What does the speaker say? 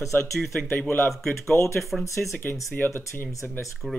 As I do think they will have good goal differences against the other teams in this group.